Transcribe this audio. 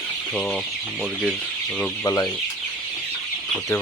তো মুরগির রোগবালাই হতে।